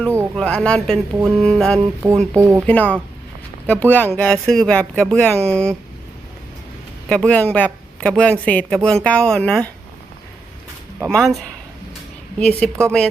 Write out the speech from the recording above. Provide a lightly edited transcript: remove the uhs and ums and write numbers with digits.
ลูกแล้วอันนั้นเป็นปูนอันปูนปูพี่น้อง กระเบื้องก็ซื้อแบบกระเบื้อง แบบกระเบื้องเศษกระเบื้องเก่าอะนะ ประมาณ20กว่าเมตร